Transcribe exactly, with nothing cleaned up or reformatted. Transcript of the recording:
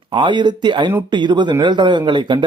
ஆயிரத்தி ஐநூற்று இருபது நிழல் ரகங்களை கண்ட.